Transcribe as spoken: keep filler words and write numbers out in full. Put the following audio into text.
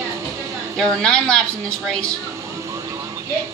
There are nine laps in this race.